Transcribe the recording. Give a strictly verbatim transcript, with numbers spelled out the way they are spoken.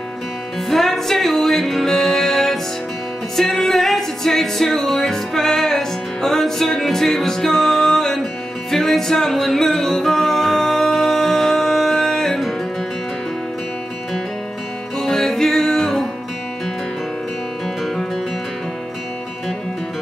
That day we met, I didn't hesitate to express. Uncertainty was gone, feeling time would move on. With you.